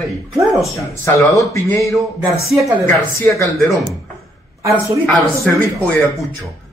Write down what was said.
Claro, sí. Salvador Piñeiro García Calderón. García Calderón. Arzobispo de Ayacucho.